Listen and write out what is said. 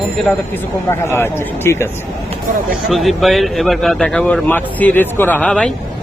Phone দিলে হয়তো কিছু কম রাখা যাবে। আচ্ছা, ঠিক আছে। সজীব ভাইয়ের এবার দেখাবো মাক্সি রেস করা। হ্যাঁ ভাই।